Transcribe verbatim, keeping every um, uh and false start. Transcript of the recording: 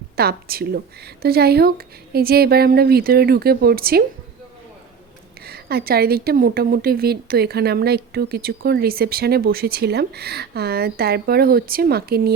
তাপ ছিল। তো যাই হোক, এই যে এবার আমরা ভিতরে ঢুকে পড়ছি, আর চারিদিকটা মোটামুটি ভিড়। তো এখানে আমরা একটু কিছুক্ষণ রিসেপশানে বসেছিলাম, তারপরে হচ্ছে মাকে নিয়ে।